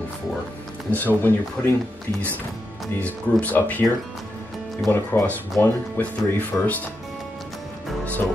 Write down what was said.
4. And so when you're putting these groups up here, you want to cross 1 with 3 first. So